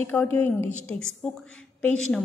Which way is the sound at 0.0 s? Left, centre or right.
Centre.